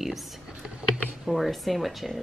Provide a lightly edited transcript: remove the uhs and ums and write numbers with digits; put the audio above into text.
For sandwiches.